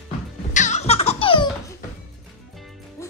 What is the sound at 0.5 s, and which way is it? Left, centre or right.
Baby laughter, left.